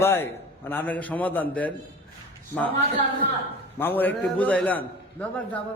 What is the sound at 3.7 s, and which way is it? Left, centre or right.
A man's voice, centre.